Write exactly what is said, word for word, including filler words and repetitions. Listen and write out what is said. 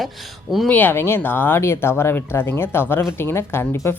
உண்மையாவேங்க இந்த ஆடியை தவற விட்டுறாதீங்க. தவற விட்டிங்கன்னா கண்டிப்பாக.